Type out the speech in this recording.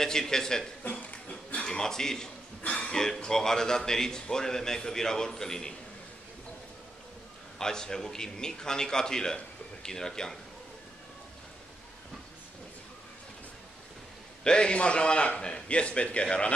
Ունեցիր քեզ հետ։ Իմացիր, երբ քո հարազատներից որևէ մեկը վիրավոր կլինի, այս հեղուկի մի քանի կաթիլը կփրկի նրա կյանքը։ Դե հիմա ժամանակն է, ես պետք է հեռանամ։